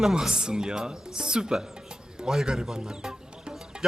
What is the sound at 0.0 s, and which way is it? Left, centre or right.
Speech, centre.